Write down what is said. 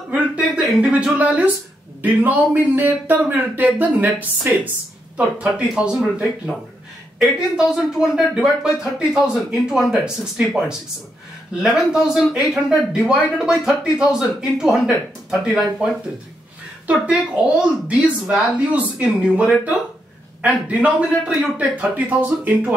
We'll take the individual values. Denominator will take the net sales. So 30,000 will take denominator. 18,200 divided by 30,000 into 100, 60.67. 11,800 divided by 30,000 into 100, 39.33. So take all these values in numerator and denominator you take 30,000 into